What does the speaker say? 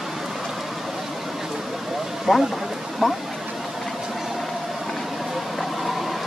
បងបង។